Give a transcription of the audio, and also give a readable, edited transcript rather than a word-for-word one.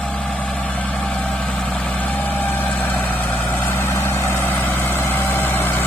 (no speech)